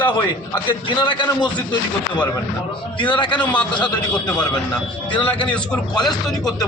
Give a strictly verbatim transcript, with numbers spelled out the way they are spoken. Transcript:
হয়ে আজকে তিনারা কেন মসজিদ তৈরি করতে পারবেন না? তিনারা কেন মাদ্রাসা তৈরি করতে পারবেন না? তিনারা কেন স্কুল কলেজ তৈরি করতে?